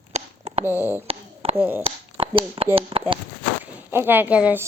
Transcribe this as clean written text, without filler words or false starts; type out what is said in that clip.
B, B, B, B, B. Evet arkadaşlar.